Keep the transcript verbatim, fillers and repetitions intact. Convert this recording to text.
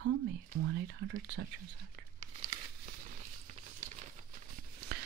Call me one eight hundred such and such.